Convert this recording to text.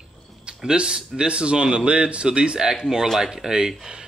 This is on the lid, so these act more like a